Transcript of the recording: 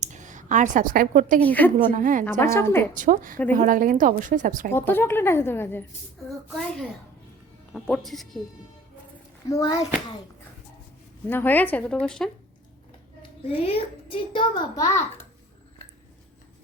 আর subscribe করতে কিন্তু ভুলো না। হ্যাঁ, যা আবার চকলেট? দেখছো, ভালো লাগলে কিন্তু অবশ্যই সাবস্ক্রাইব। কত চকলেট আছে তোর কাছে? পড়ছিস কি? মোবাইল খাই। না, হয়ে গেছে দুটো কোশ্চেন? লিখছি তো বাবা।